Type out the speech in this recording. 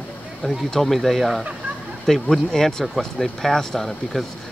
I think you told me they wouldn't answer a question. They passed on it because